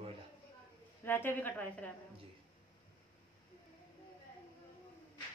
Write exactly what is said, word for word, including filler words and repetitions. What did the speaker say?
रायते भी कटवाए फिर आपने? जी।